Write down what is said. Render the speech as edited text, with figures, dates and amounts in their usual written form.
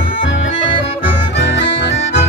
(no speech)